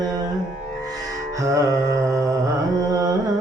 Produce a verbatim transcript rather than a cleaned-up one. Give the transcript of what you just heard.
ಹಾ.